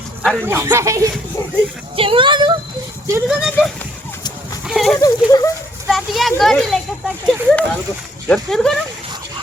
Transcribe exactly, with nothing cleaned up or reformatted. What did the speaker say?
అరే నీ అమ్మ. తిరగదు, తిరగదంటే. ప్రతిగా గోరి లెక్క. తిరుగును.